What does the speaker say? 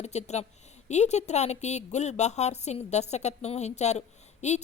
చిత్రం. ఈ చిత్రానికి గుల్ బహార్ సింగ్ దర్శకత్వం వహించారు. ఈ